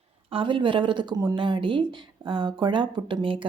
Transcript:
அவல் விரவுறதுக்கு முன்னாடி கொழா புட்டு மேய்க்க.